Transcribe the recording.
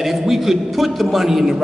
If we could put the money in the